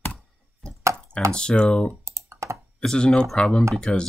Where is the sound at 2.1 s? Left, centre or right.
Right.